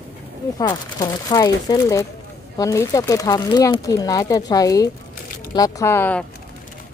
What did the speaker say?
นี่ค่ะของไทยเส้นเล็ก วันนี้จะไปทำเมี่ยงกินนะ จะใช้ ราคา